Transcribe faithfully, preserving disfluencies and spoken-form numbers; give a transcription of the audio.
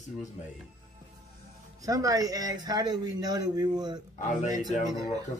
Was made. Somebody asked, how did we know that we were meant I laid down the to be there? rock.